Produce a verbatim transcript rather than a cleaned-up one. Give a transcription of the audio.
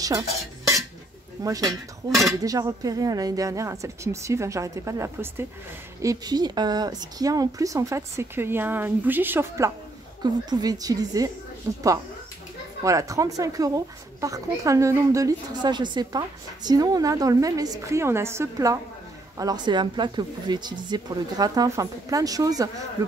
Moi, j'aime trop. J'avais déjà repéré hein, l'année dernière, hein, celles qui me suivent, hein, j'arrêtais pas de la poster. Et puis, euh, ce qu'il y a en plus, en fait, c'est qu'il y a une bougie chauffe-plat que vous pouvez utiliser ou pas. Voilà, trente-cinq euros. Par contre, hein, le nombre de litres, ça, je sais pas. Sinon, on a dans le même esprit, on a ce plat. Alors, c'est un plat que vous pouvez utiliser pour le gratin, enfin, pour plein de choses. Le